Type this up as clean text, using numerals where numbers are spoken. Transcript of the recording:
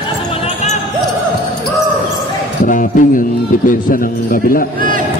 Trapping ang depensa ng kabila.